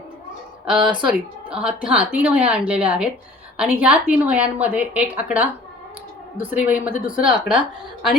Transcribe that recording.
sorry, हां, तीन वह्या आणलेल्या आहेत आणि ह्या तीन वह्यांमध्ये एक आकडा, दुसरी वहीमध्ये दुसरा आकडा आणि